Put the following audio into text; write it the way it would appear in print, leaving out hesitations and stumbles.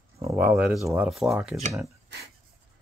Oh, wow, that is a lot of flock, isn't it?